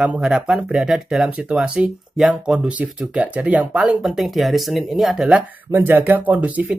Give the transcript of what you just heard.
Kamu harapkan berada di dalam situasi yang kondusif juga. Jadi yang paling penting di hari Senin ini adalah menjaga kondusivitas.